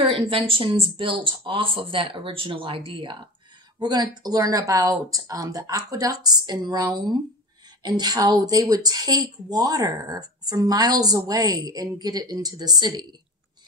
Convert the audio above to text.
Inventions built off of that original idea. We're going to learn about the aqueducts in Rome and how they would take water from miles away and get it into the city.